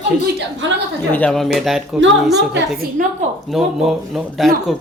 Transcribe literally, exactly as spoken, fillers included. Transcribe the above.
দুইটা ভালো কথা। ওই যে আমার মেয়ে ডায়েট কোক নিয়ে এসেছে ওখান থেকে। No Coke. No no no diet Coke.